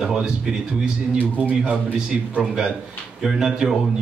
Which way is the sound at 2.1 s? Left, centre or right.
Centre.